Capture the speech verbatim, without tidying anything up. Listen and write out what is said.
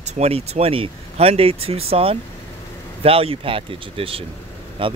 twenty twenty Hyundai Tucson Value Package Edition. Now